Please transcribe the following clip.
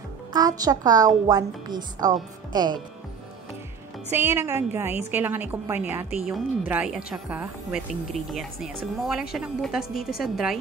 At saka 1 piece of egg. So, ayan na nga guys, kailangan i-combine ni ate yung dry at saka wet ingredients niya. So, gumawa lang siya ng butas dito sa dry.